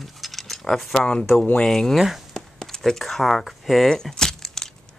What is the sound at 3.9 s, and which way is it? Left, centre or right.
Crack, centre.